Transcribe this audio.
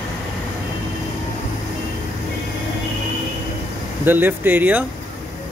The lift area.